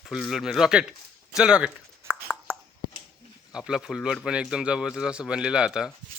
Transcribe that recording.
फुल blood rocket, चल rocket. आपला फुल blood पण एकदम जबरदस्त असं बनलेला आता.